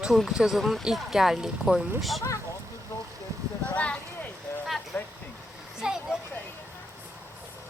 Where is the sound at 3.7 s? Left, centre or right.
Centre.